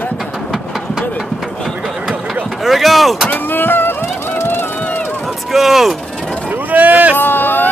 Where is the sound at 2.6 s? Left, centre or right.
Centre.